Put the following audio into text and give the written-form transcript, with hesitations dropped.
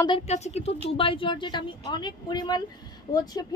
আমাদের কাছে কিন্তু দুবাই জর্জেট আমি অনেক পরিমাণ হচ্ছে।